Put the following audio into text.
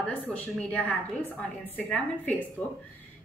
Other social media handles on Instagram and Facebook.